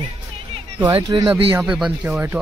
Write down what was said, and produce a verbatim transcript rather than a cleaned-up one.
Toy train अभी यहाँ पे बंद किया हुआ है। तो।